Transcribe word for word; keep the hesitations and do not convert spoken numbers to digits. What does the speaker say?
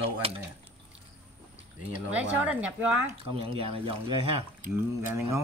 Anh nè. Điện Zalo. Lấy số đăng nhập vô á. Công nhận gà này giòn ghê ha. Ừ, gà này ngon.